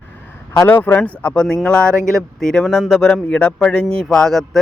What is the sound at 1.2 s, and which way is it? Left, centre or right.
Speech, centre.